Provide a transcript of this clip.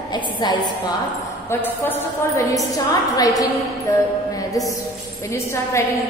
Exercise part. But first of all, when you start writing.